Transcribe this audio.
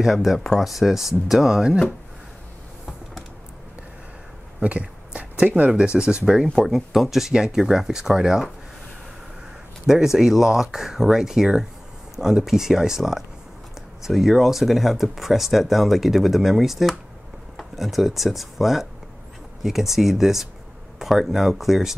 Have that process done. Okay, take note of this. This is very important. Don't just yank your graphics card out. There is a lock right here on the PCI slot. So you're also going to have to press that down like you did with the memory stick until it sits flat. You can see this part now clears.